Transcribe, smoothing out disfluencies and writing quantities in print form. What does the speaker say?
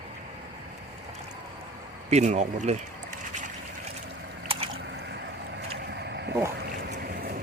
ปิ้นออกหมดเลย โอ้